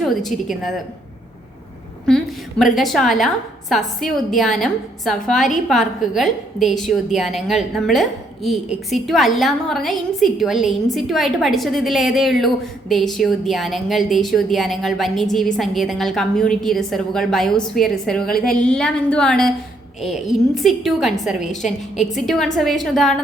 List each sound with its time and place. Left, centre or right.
0.0 s a woman's voice: centre
2.0 s a woman's voice: centre
21.4 s a woman's voice: left
22.1 s a woman's voice: centre